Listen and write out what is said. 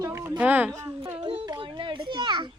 হ্যাঁ।